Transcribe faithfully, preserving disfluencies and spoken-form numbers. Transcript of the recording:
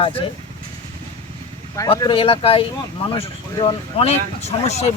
আছে। অত্র এলাকায় মানুষজন অনেক সমস্যায়।